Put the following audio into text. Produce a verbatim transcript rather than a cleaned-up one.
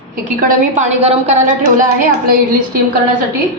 एकीकडे मी पाणी गरम करायला ठेवलं आहे आपल्या इडली स्टीम करण्यासाठी.